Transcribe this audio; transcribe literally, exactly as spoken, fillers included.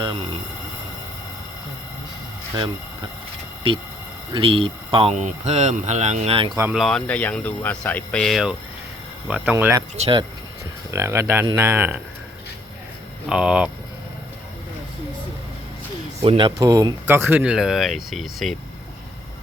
ม เพิ่ม ปิดหลีป่องเพิ่มพลังงานความร้อนได้ยังดูอาศัยเปลว ว่าต้องแลบเชิด แล้วก็ด้านหน้า ออก อุณหภูมิก็ขึ้นเลย สี่สิบ